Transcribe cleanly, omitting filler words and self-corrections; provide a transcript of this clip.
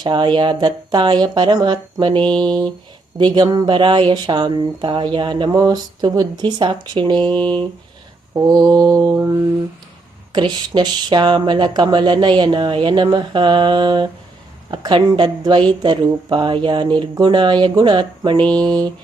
ದತ್ತಾಯ ಪರಮಾತ್ಮನೇ ದಿಗಂಬರಾಯ ಶಾಂತಾಯ ನಮೋಸ್ತು ಬುದ್ಧಿಸಾಕ್ಷಿಣೇ. ಓಂ ಕೃಷ್ಣಶ್ಯಾಮಲಕಮಲನಯನಾಯ ನಮಃ. ಅಖಂಡದ್ವೈತರೂಪಾಯ ನಿರ್ಗುಣಾಯ ಗುಣಾತ್ಮನೆ.